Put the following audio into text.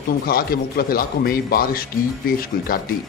पख्तूनख्वा के मुख्तलिफ इलाकों में बारिश की पेशगोई कर दी।